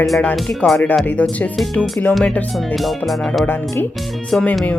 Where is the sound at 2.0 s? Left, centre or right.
Left.